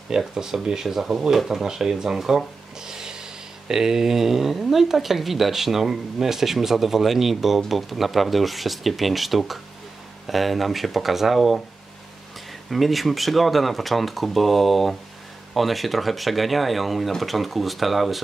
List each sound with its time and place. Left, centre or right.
0.3 s speech: centre
2.9 s a sound: centre
3.6 s speech: centre
12.6 s speech: centre